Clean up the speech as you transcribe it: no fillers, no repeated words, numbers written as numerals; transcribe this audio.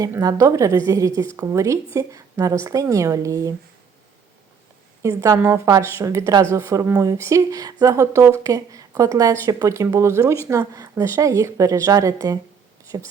На добре розігрітій сковорідці на рослинній олії. Із даного фаршу відразу формую всі заготовки котлет, щоб потім було зручно лише їх пережарити, щоб